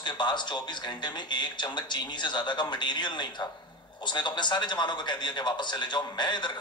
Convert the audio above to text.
उसके पास 24 घंटे में एक चम्मच चीनी से ज्यादा का मटेरियल नहीं था। उसने तो अपने सारे जवानों को कह दिया कि वापस चले जाओ, मैं इधर।